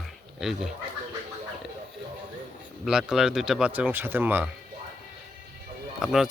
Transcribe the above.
এই যে ব্ল্যাক কালারের দুইটা বাচ্চা এবং সাথে মা। আপনারা।